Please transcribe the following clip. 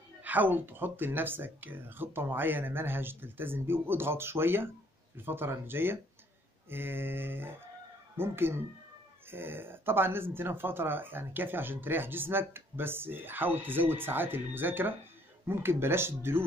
حاول تحط لنفسك خطة معينة، منهج تلتزم بيه، واضغط شوية في الفترة اللي جاية. ممكن طبعا لازم تنام فترة يعني كافية عشان تريح جسمك، بس حاول تزود ساعات المذاكرة. ممكن بلاش الدروس.